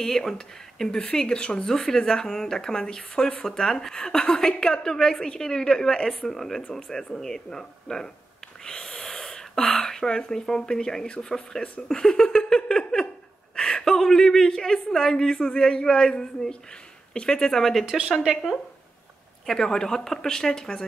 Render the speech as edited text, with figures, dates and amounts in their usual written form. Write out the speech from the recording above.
Und im Buffet gibt's schon so viele Sachen, da kann man sich voll futtern. Oh mein Gott, du merkst, ich rede wieder über Essen. Und wenn es ums Essen geht, ne, dann... Oh, ich weiß nicht, warum bin ich eigentlich so verfressen? Warum liebe ich Essen eigentlich so sehr? Ich weiß es nicht. Ich werde jetzt einmal den Tisch schon decken. Ich habe ja heute Hotpot bestellt. Ich weiß